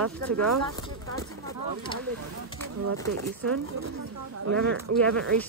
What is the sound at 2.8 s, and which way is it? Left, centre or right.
Speech, right.